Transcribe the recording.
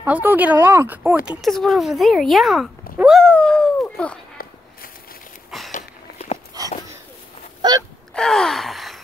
Let's go get a log. Oh, I think there's one over there. Yeah. Woo!